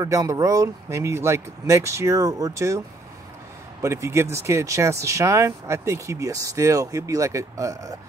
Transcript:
Down the road, maybe like next year or two. But if you give this kid a chance to shine, I think he'd be a steal. He'll be like a